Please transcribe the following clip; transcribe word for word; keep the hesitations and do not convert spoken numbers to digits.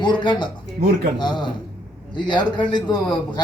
ಮೂರು ಕಣ್ಣು. ಮೂರು ಕಣ್ಣು. ಹಾ, ಈಗ ಎರಡು ಕಣ್ಣಿದ್ದು.